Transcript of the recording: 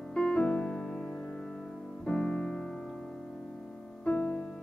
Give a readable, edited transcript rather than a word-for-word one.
(no speech)